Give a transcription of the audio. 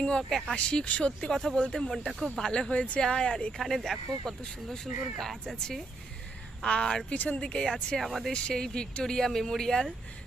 ওয়াকে আসি, সত্যি কথা বলতে মনটা খুব ভালো হয়ে যায়। আর এখানে দেখো কত সুন্দর সুন্দর গাছ আছে, আর পিছন দিকেই আছে আমাদের সেই ভিক্টোরিয়া মেমোরিয়াল।